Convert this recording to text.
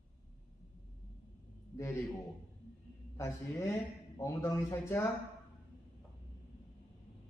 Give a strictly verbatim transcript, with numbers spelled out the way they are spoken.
내리고 다시 엉덩이 살짝.